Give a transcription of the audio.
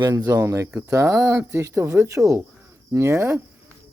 Wędzonek. Tak, tyś to wyczuł, nie?